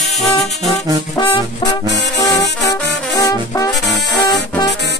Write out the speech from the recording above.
(no speech)